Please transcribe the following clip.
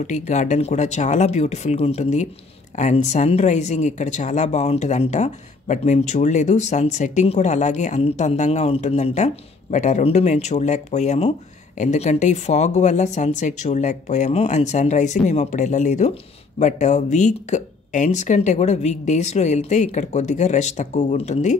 Garden కూడా చాలా బ్యూటిఫుల్గా ఉంటుంది. And sun rising ఇక్కడ చాలా బాగుంటుందంట, బట్ మేము చూడలేదు. సన్ సెట్టింగ్ కూడా అలాగే అంత అందంగా ఉంటుందంట, బట్ ఆ రెండు మేము చూడలేకపోయాము, ఎందుకంటే ఈ ఫాగ్ వల్ల సన్సెట్ చూడలేకపోయాము. And sun rising మేము అప్పుడు వెళ్ళలేదు. But week ends కంటే కూడా వీక్ డేస్లో వెళ్తే ఇక్కడ కొద్దిగా రష్ తక్కువగా ఉంటుంది.